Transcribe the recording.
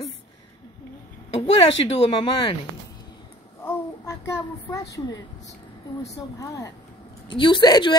What else you do with my money? Oh, I got refreshments. It was so hot. You said you